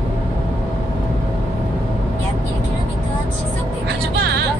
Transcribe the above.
약 1km 앞 시속 100km. 아주봐.